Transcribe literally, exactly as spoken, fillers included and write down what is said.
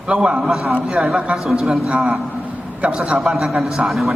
ระหว่างมหาวิทยาลัยราชภัฏสวนสุนันทา กับสถาบันทางการศึกษาในวัน